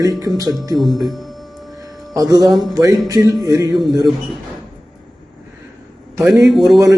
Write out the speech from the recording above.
அழிக்கும் சக்தி உண்டு. அதுதான் வயிற்றில் எரியும் நெருப்பு. தனி ஒருவனுக்கு.